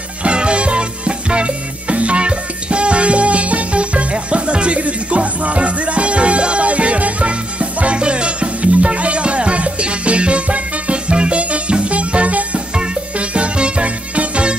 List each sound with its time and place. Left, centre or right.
0.2 s music: right